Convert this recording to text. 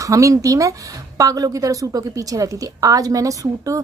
धामिन थी मैं, पागलों की तरह सूटों के पीछे रहती थी। आज मैंने सूट